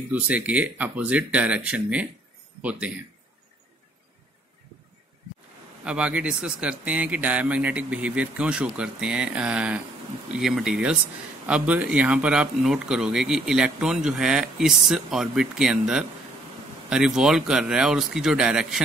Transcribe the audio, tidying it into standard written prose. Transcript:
दूसरे के opposite direction में होते हैं। अब आगे डिस्कस करते हैं कि डायमैग्नेटिक बिहेवियर क्यों शो करते हैं ये मटेरियल्स। अब यहाँ पर आप नोट करोगे कि इलेक्ट्रॉन जो है इस ऑर्बिट के अंदर रिवॉल्व कर रहा है और उसकी जो डायरेक्शन